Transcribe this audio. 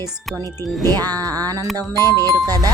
చేసుకొని తింటే ఆ ఆనందమే వేరు కదా.